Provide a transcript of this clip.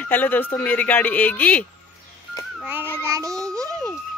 Hello दोस्तों, मेरी गाड़ी एगी। मेरी गाड़ी एगी।